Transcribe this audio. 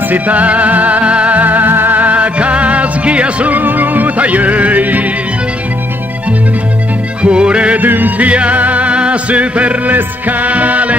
Sità ch'a sghija sota j'euj, core d'un fià su për le scale.